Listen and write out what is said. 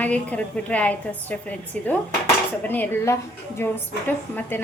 ಹಾಗೆ ಕರೆದ್ಬಿಟ್ರೆ ಆಯಿತು ಅಷ್ಟೇ ಫ್ರೆಂಡ್ಸ್ ಇದು. ಸೊ ಬನ್ನಿ, ಎಲ್ಲ ಜೋಡಿಸ್ಬಿಟ್ಟು ಮತ್ತೆ.